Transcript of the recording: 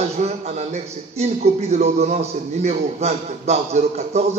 Joint en annexe une copie de l'ordonnance numéro 20/014.